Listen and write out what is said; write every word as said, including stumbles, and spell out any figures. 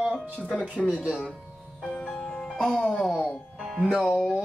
She's gonna kill me again. Oh, no.